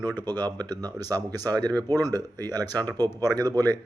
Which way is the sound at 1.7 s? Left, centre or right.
Right.